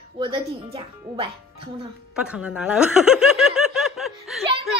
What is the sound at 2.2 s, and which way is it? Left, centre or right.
Speech, centre.